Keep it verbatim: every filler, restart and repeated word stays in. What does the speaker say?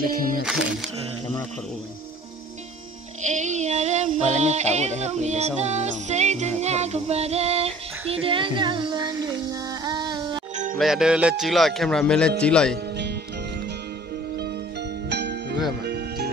Camera ခေါ် camera ခေါ်အိုး ဘာလည်းမတာအိုတဲ့ဟဲ့ပြေဆောင်းနေတော့ camera ခေါ် မရတဲ့လက်ကြည့်လိုက် camera မဲလက်ကြည့်လိုက်ငါမ။